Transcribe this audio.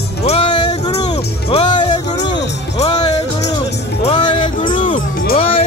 Waheguru, Waheguru, Waheguru, Waheguru.